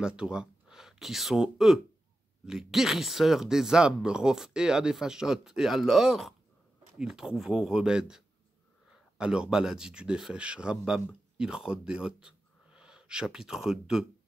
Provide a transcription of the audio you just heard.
La Torah, qui sont eux les guérisseurs des âmes, Rofé Anefashot, et alors ils trouveront remède à leur maladie du Nefesh. Rambam Ilchot Deot, chapitre 2.